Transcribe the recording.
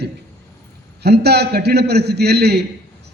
ಅಂಥ ಕಠಿಣ ಪರಿಸ್ಥಿತಿಯಲ್ಲಿ.